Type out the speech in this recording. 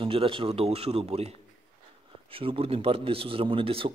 Strângerea celor două șuruburi. Șurubul din partea de sus rămâne desfăcut.